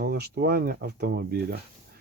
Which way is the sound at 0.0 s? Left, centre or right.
Right.